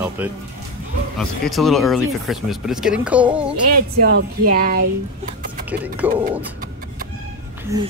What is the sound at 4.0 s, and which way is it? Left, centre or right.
Speech, right.